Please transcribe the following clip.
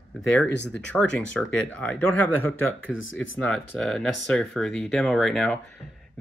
There is the charging circuit. I don't have that hooked up because it's not necessary for the demo right now.